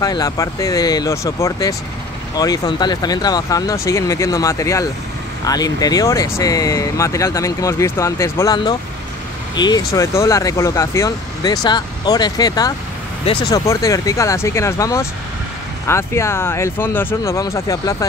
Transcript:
En la parte de los soportes horizontales también trabajando, siguen metiendo material al interior, ese material también que hemos visto antes volando, y sobre todo la recolocación de esa orejeta, de ese soporte vertical. Así que nos vamos hacia el fondo sur, nos vamos hacia Plaza